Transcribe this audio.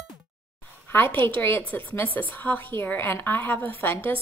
Hi Patriots, it's Mrs. Hall here, and I have a Funda